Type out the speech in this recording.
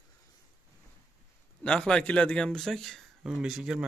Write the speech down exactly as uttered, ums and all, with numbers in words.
Narxlar keladigan bo'lsak, o'n besh yigirma.